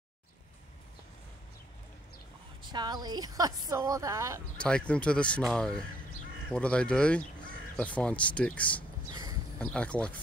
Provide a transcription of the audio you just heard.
Oh, Charlie, I saw that. Take them to the snow. What do they do? They find sticks and act like